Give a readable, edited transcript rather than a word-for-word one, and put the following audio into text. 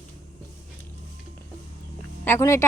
এখন এটা।